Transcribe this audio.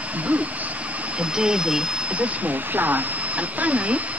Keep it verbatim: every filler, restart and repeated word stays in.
Boots. A daisy is a small flower. And finally,